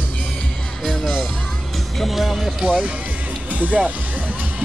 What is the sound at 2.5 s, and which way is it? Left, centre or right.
Speech, right.